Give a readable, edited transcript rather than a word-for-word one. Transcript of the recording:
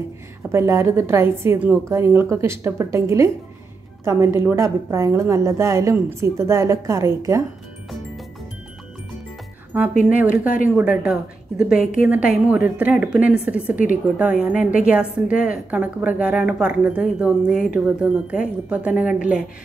അപ്പോൾ എല്ലാവരും ഇത് ട്രൈ ചെയ്ത് നോക്കുക. നിങ്ങൾക്കൊക്കെ ഇഷ്ടപ്പെട്ടെങ്കിൽ കമൻറ്റിലൂടെ അഭിപ്രായങ്ങൾ നല്ലതായാലും ചീത്തതായാലും ഒക്കെ അറിയിക്കുക. പിന്നെ ഒരു കാര്യം കൂടെ കേട്ടോ, ഇത് ബേക്ക് ചെയ്യുന്ന ടൈം ഓരോരുത്തരുടെ അടുപ്പിനനുസരിച്ചിട്ടിരിക്കും കേട്ടോ. ഞാൻ എന്റെ ഗ്യാസിന്റെ കണക്ക് പ്രകാരമാണ് പറഞ്ഞത്, ഇത് 1:20 എന്നൊക്കെ. ഇതിപ്പോൾ തന്നെ കണ്ടില്ലേ,